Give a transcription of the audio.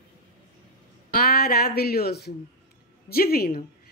Maravilhoso. Divino.